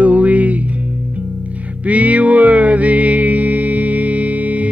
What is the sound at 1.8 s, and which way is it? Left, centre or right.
Music, right.